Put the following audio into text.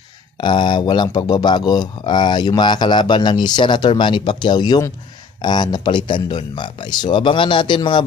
Walang pagbabago. Yung mga kalaban lang ni Senator Manny Pacquiao yung napalitan doon, mga bay. So abangan natin, mga